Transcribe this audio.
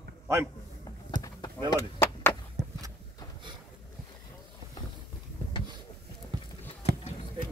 Ajmo. Ne vadi.